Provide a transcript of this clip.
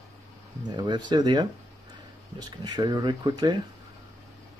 There we have saved here. I'm just going to show you really quickly.